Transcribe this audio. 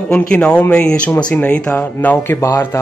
उनकी नाव में यीशु मसीह नहीं था, नाव के बाहर था।